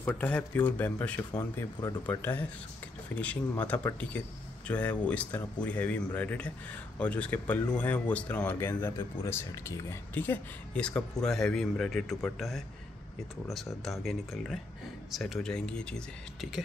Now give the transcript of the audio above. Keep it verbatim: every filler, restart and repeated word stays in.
दुपट्टा है pure बैम्बर chiffon पे पूरा दुपट्टा है। फिनिशिंग माथा पट्टी के जो है वो इस तरह पूरी हैवी एम्ब्रॉयडर्ड है और जो इसके पल्लू हैं वो इस तरह ऑर्गेन्जा पे पूरा सेट किए गए हैं, ठीक है। ये इसका पूरा हैवी एम्ब्रॉयडर्ड दुपट्टा है। ये थोड़ा सा धागे निकल रहे हैं, सेट हो जाएंगी ये चीज़ें, ठीक है।